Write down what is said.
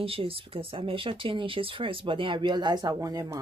Inches, because I measured 10 inches first, but then I realized I wanted my